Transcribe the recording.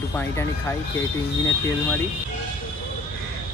একটু পানি টানি খাই, খেয়ে একটু ইঞ্জিনের তেল মারি।